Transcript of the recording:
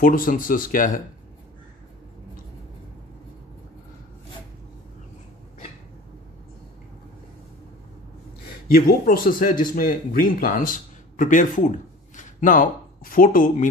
Photosynthesis क्या है? ये वो प्रोसेस है जिसमें green plants prepare food. Now photo mean